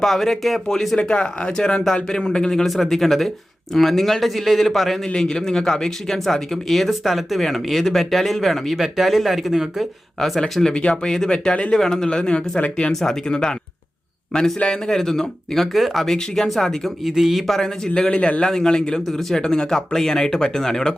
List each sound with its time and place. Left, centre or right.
0.0 s speech: centre
0.9 s speech: left
2.6 s speech: centre
5.0 s speech: centre
10.2 s speech: centre
12.0 s speech: left
12.9 s speech: centre
13.2 s speech: left; by 16.0 s centre
16.0 s speech: centre
17.0 s speech: centre
17.4 s speech: centre; by 18.4 s left
18.4 s speech: centre